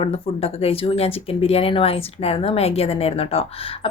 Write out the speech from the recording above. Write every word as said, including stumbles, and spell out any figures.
അവിടുന്ന് ഫുഡൊക്കെ കഴിച്ചു. ഞാൻ ചിക്കൻ ബിരിയാണിയാണ് വാങ്ങിച്ചിട്ടുണ്ടായിരുന്നത്, മാഗി തന്നെയായിരുന്നു കേട്ടോ.